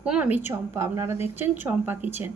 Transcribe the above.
আমি চম্পা, আপনারা দেখছেন চম্পা কিচেন।